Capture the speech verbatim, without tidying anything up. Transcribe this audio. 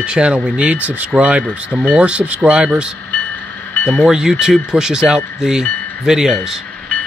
Channel. We need subscribers. The more subscribers, the more YouTube pushes out the videos.